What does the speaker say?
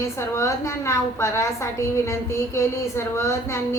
सर्वज्ञांना उपहारासाठी विनंती केली. सर्वज्ञांनी.